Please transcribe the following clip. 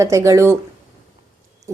ಕಥೆಗಳು.